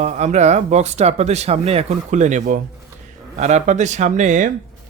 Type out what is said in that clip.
আমরা বক্সটা আপনাদের সামনে এখন খুলে নেব। আর আপনাদের সামনে